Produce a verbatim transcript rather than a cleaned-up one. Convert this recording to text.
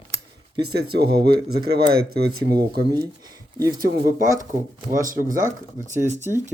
Після цього ви закриваєте оцим локом її, і в цьому випадку ваш рюкзак до цієї стійки.